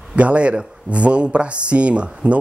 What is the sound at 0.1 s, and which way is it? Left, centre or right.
A man's voice, right.